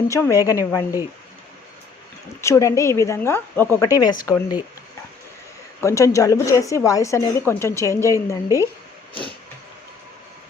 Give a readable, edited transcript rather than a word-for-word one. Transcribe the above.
కొంచెం వేగనివ్వండి. చూడండి, ఈ విధంగా ఒక్కొక్కటి వేసుకోండి. కొంచెం జలుబు చేసి వాయిస్ అనేది కొంచెం చేంజ్ అయిందండి.